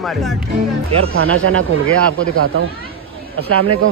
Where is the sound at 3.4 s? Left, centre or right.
Right.